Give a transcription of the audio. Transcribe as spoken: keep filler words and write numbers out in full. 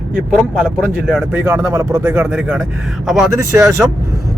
ഇപ്പുറം മലപ്പുറം ജില്ലയാണ്. ഇപ്പോൾ ഈ കാണുന്ന മലപ്പുറത്തേക്ക് കടന്നിരിക്കുകയാണ്. അപ്പോൾ അതിനുശേഷം.